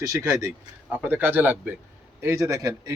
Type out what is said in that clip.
শিখাই দিই, আপনাদের কাজে লাগবে। এই যে দেখেন, এই।